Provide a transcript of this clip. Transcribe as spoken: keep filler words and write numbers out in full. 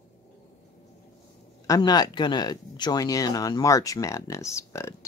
I'm not gonna join in on March Madness, but